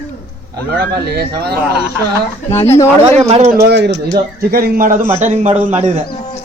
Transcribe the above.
ಅಲ್ಲಿ ನೋಡಪ್ಪ, ಅಲ್ಲಿ ಸಮಾಧಾನ ವಿಶ್ವ. ನನ್ ನೋಡಿದ್ರೆ ಅವಾಗೆ ಮಾಡಿದ್ರೆ ಲೋಗಾಗಿರೋದು ಇದು. ಚಿಕನ್ ಹಿಂಗ್ ಮಾಡೋದು, ಮಟನ್ ಹಿಂಗ್ ಮಾಡೋದು ಮಾಡಿದ್ರೆ.